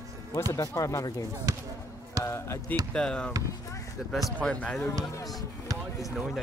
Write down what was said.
What's the best part of Matador Games? I think the best part of Matador Games is knowing that.